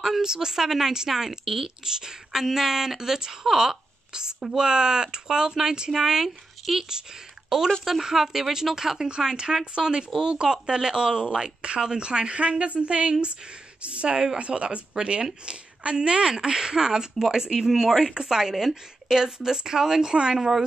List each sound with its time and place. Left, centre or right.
0.2 s speech: right
2.0 s a woman's voice: right
14.1 s a woman's voice: right
14.4 s a woman's voice: right
16.5 s a woman's voice: right; by 18.1 s centre
18.1 s a woman's voice: centre
20.3 s speech: centre